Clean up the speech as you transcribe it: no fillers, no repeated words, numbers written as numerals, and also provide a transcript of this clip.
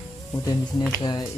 Kemudian di sini ada.